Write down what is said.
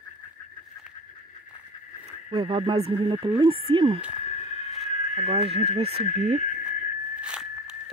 O Evaldo mais meninas tá lá em cima. Agora a gente vai subir.